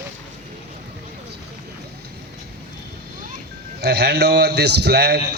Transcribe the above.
I hand over this flag.